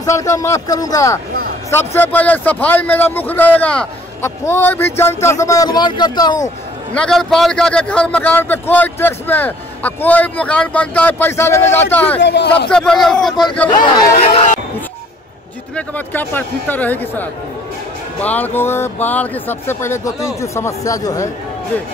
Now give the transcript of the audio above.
साल का माफ करूंगा। सबसे पहले सफाई मेरा मुख्य रहेगा। अब कोई भी जनता से मैं आह्वान करता हूँ, नगर पालिका के घर मकान पे कोई टैक्स में और कोई मकान बनता है पैसा लेने जाता है, सबसे पहले उसको बंद करूंगा। जीतने के बाद क्या प्राथमिकता रहेगी सर आपकी? बाढ़ की सबसे पहले दो तीन जो समस्या जो है।